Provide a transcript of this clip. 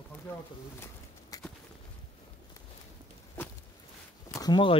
熊が。